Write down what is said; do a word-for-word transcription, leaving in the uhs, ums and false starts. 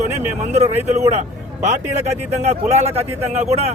మేమందరూ రైతులు కూడా పార్టీలకు అతీతంగా, కులాలకు అతీతంగా కూడా.